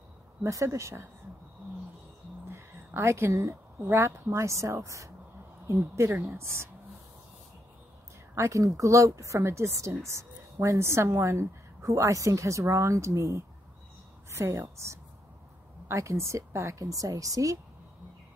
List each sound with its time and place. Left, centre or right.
0.4 s a woman's voice: right
2.4 s speech: right
5.7 s a woman's voice: right
8.4 s speech: right
15.9 s speech: right
16.8 s speech: right